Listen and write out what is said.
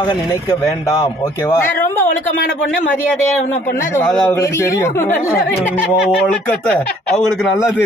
நினைக்க வேண்டாம், ஓகேவா? நான் ரொம்ப ஒழுக்கமான பொண்ணு, மரியாதையான பொண்ணு. அது அவங்களுக்கு தெரியும். ஒழுக்கத்தை அவங்களுக்கு நல்லா தெரியும்.